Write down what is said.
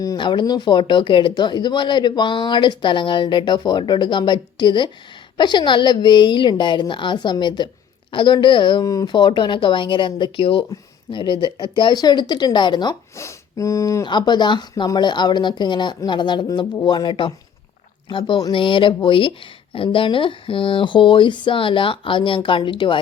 അവിടെ നിന്ന് ഫോട്ടോ ഒക്കെ എടുത്തു. ഇതുപോലെ ഒരുപാട് സ്ഥലങ്ങളുണ്ട് കേട്ടോ ഫോട്ടോ എടുക്കാൻ പറ്റിയത്. പക്ഷെ നല്ല വെയിലുണ്ടായിരുന്നു ആ സമയത്ത്. അതുകൊണ്ട് ഫോട്ടോനൊക്കെ ഭയങ്കര എന്തൊക്കെയോ ഒരിത് അത്യാവശ്യം എടുത്തിട്ടുണ്ടായിരുന്നു. അപ്പോൾ ഇതാ നമ്മൾ അവിടെ നിന്നൊക്കെ ഇങ്ങനെ നടന്ന് നടന്ന് പോവാണ് കേട്ടോ. അപ്പോൾ നേരെ പോയി എന്താണ് ഹോയ്സാല, അത് ഞാൻ കണ്ടിട്ട്.